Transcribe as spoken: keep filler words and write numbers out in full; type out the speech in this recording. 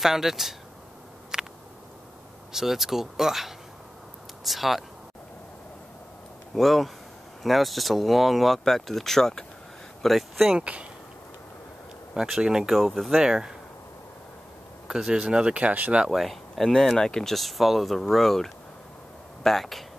Found it. So that's cool. Ugh. It's hot. Well, now it's just a long walk back to the truck, but I think I'm actually gonna go over there because there's another cache that way, and then I can just follow the road back.